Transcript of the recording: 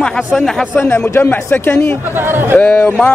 حصلنا مجمع سكني ما.